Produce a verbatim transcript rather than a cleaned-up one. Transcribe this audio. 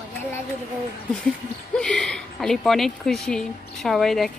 আলিফ অনেক খুশি, সবাই দেখে।